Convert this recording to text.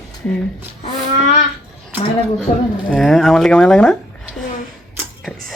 হ্যাঁ, আমার লেগে মায়া লাগে না? খাইস।